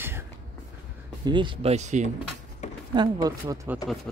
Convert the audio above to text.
Есть бассейн. А, вот.